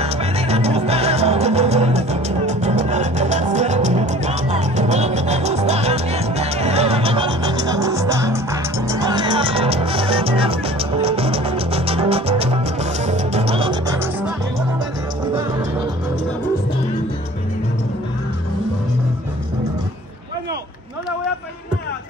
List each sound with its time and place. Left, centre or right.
0.0 s music: centre